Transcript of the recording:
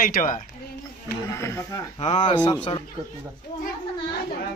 ईटवा। हाँ, सब।